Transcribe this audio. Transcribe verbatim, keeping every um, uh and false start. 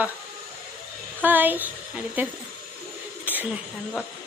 Hi அப்படின்ட்டு.